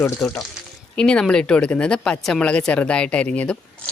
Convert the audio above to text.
കൊടുത്തു കേട്ടോ. ഇനി നമ്മൾ ഇട്ട് കൊടുക്കുന്നത് പച്ചമുളക് ചെറുതായിട്ട് അരിഞ്ഞതും.